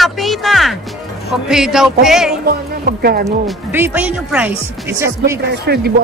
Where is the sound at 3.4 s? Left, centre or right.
Centre.